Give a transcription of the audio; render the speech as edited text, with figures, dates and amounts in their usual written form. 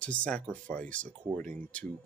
to sacrifice according to